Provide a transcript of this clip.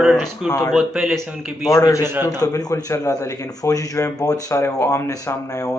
Border dispute तो बहुत पहले से उनके बीच में चल रहा था। तो बिल्कुल चल रहा था, लेकिन फौजी जो है बहुत सारे वो आमने सामने।